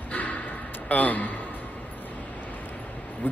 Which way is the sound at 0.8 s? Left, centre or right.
Left.